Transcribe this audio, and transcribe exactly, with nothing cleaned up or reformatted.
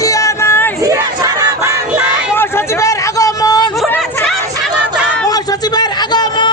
জিয়া নাই, জিয়া সারা বাংলায়। মহাসচিবের আগমন, শুভেচ্ছা স্বাগতম। মহাসচিবের আগমন।